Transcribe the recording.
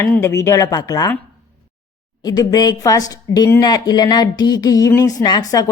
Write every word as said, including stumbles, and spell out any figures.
இந்த வீடியோவில் பார்க்கலாம். இது பிரேக்ஃபாஸ்ட், டின்னர் இல்லைனா டீக்கு ஈவினிங் ஸ்நாக்ஸாக.